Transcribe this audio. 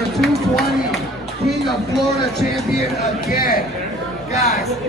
220, King of Florida champion again. Guys,